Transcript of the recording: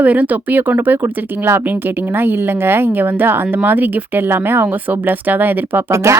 வெறும் தொப்பியை கொண்டு போய் கொடுத்துருக்கீங்களா அப்படின்னு கேட்டிங்கன்னா இல்லைங்க. இங்கே வந்து அந்த மாதிரி கிஃப்ட் எல்லாமே அவங்க ஸோ பிளஸ்டாக தான் எதிர்பார்ப்பாங்க.